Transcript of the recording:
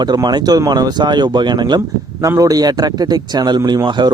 மற்றும் அனைத்து விதமான விவசாய உபகரணங்களும் நம்மளுடைய Tractor Tech channel மூலியமாக.